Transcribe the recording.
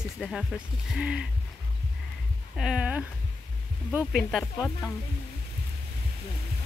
This is the harvest. Bu pintar potong.